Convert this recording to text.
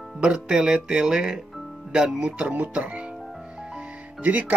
Bertele-tele dan muter-muter. Jadi